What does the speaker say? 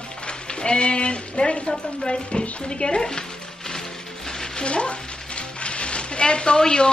And meron isa pang dried fish. Did you get it? Wala. Ito yung